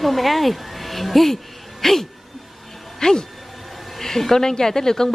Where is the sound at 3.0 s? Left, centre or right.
Left.